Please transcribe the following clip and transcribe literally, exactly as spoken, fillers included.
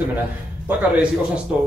Mennään takareisiosastolle.